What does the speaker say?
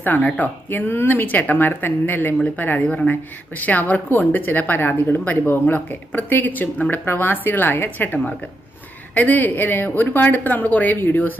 ആണ് കേട്ടോ. എന്നും ഈ ചേട്ടന്മാരെ തന്നെയല്ലേ നമ്മൾ പരാതി പറയണേ. പക്ഷെ അവർക്കും ഉണ്ട് ചില പരാതികളും പരിഭവങ്ങളൊക്കെ, പ്രത്യേകിച്ചും നമ്മുടെ പ്രവാസികളായ ചേട്ടന്മാർക്ക്. അതായത് ഒരുപാട് ഇപ്പോൾ നമ്മൾ കുറേ വീഡിയോസ്